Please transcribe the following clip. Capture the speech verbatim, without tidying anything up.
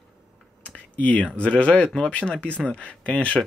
И заряжает, ну, вообще написано, конечно,